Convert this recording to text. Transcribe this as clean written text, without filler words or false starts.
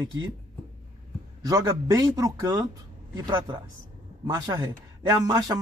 Aqui, joga bem para o canto e para trás. Marcha ré. É a marcha.